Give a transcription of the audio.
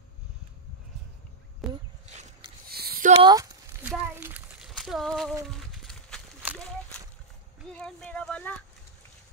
So guys, तो ये है मेरा वाला।